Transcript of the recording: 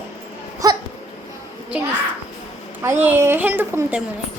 헛! 저기 있어. 아니, 핸드폰 때문에.